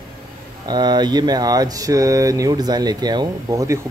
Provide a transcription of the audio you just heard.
ये मैं आज न्यू डिज़ाइन लेके आया हूँ, बहुत ही।